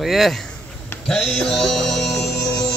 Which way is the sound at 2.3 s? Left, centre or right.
Left.